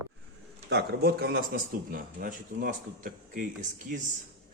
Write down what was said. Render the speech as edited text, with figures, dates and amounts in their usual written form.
Так, роботка у нас наступна. Значить, у нас тут такий ескіз.